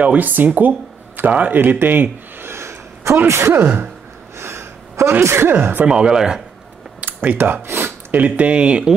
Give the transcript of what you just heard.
i5, tá? Ele tem... Foi mal, galera. Eita. Ele tem 1